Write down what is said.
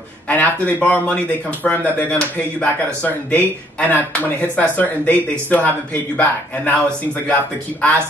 And after they borrow money, they confirm that they're going to pay you back at a certain date. And when it hits that certain date, they still haven't paid you back. And now it seems like you have to keep asking.